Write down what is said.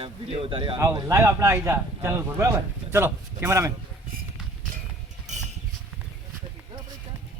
Video ઉતારી. આવો live આપણા આવી જા ચેનલ પર, બરાબર? ચલો કેમેરામેન.